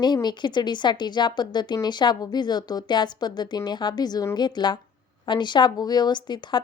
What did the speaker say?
नेहमी खिचडीसाठी ज्या पद्धतीने शाबू भिजवतो त्याच पद्धतीने हा भिजवून घेतला आणि शाबू व्यवस्थित.